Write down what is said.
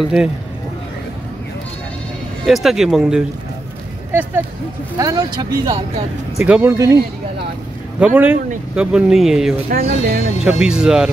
इसका क्या मंगते हो जी? इसका फाइनल 26,000 रुपया। ये गबन तो नहीं? गबन है? गबन नहीं है ये वाली। 26,000।